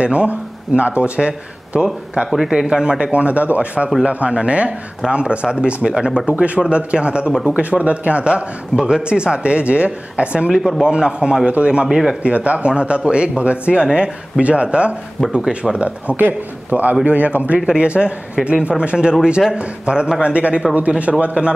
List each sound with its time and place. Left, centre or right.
0.0 s a man's voice: right
2.3 s speech: centre
3.1 s speech: right
6.2 s speech: right
7.8 s speech: right
11.9 s speech: centre
12.2 s speech: right
13.9 s speech: centre
15.4 s speech: centre
16.2 s a man's voice: right
17.6 s speech: right